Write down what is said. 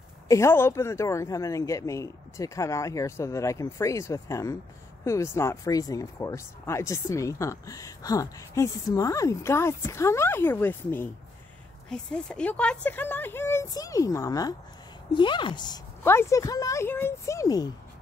He'll open the door and come in and get me to come out here so that I can freeze with him, who is not freezing, of course. Just me, huh? Huh. And he says, Mom, you've got to come out here with me. I says, you got to come out here and see me, Mama. Yes, got to come out here and see me.